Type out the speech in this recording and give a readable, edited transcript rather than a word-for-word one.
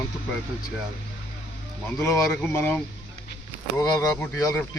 వంతు ప్రయత్నం చేయాలి. మందుల వరకు మనం రోగాలు రాకుండా ఇవాళ రేపు.